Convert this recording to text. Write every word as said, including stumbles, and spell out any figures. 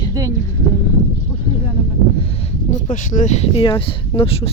День в день. Пошли глянемо на Ну, пошли, я ношу.